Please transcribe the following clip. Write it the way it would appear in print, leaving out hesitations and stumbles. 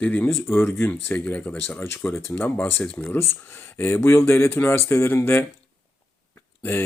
Dediğimiz örgün sevgili arkadaşlar, açık öğretimden bahsetmiyoruz. Bu yıl devlet üniversitelerinde